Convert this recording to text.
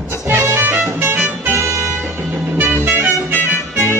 (no speech)